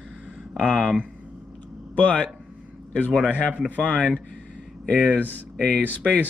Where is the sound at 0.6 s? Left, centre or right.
Left.